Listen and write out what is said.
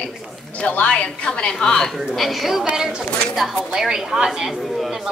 July is coming in hot, and who better to bring the hilarity hotness than